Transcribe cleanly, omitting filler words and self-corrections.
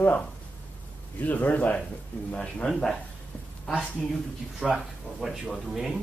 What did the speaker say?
Around. Use a vulnerable value management by asking you to keep track of what you are doing.